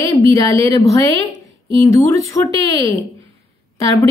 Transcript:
বিড়ালের ভয়ে ইঁদুর ছোটে। তারপরে।